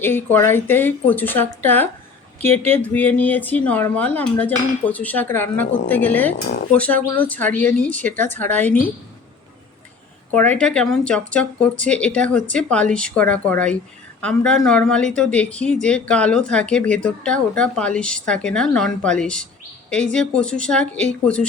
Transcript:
এই কড়াইতেই কচু শাকটা কেটে ধুয়ে নিয়েছি। নর্মাল আমরা যেমন কচু শাক রান্না করতে গেলে খোসাগুলো ছাড়িয়ে নিই, সেটা ছাড়াইনি। কড়াইটা কেমন চকচক করছে, এটা হচ্ছে পালিশ করা কড়াই। আমরা নর্মালি তো দেখি যে কালো থাকে ভেতরটা, ওটা পালিশ থাকে না, নন পালিশ। এই যে কচু শাক, এই কচু।